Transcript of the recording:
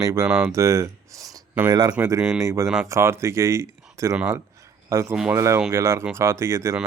இன்றைக்கி பார்த்தீங்கன்னா வந்து நம்ம எல்லாருக்குமே தெரியும், இன்றைக்கி பார்த்தீங்கன்னா கார்த்திகை திருநாள். அதுக்கு முதல்ல உங்கள் எல்லாருக்கும் கார்த்திகை திருநாள்.